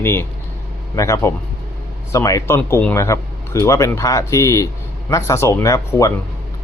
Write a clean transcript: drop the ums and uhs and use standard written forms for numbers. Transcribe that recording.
นี่ นะครับผม สมัยต้นกรุงนะครับถือว่าเป็นพระที่นักสะสมนะครับควร